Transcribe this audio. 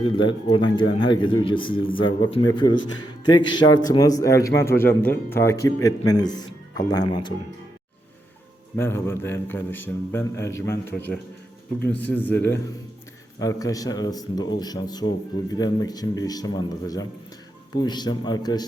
Oradan gelen herkese ücretsiz yıldızlar bakımı yapıyoruz. Tek şartımız Ercüment Hocam'da takip etmeniz. Allah'a emanet olun. Merhaba değerli kardeşlerim, ben Ercüment Hoca. Bugün sizlere arkadaşlar arasında oluşan soğukluğu gidermek için bir işlem anlatacağım. Bu işlem arkadaşlar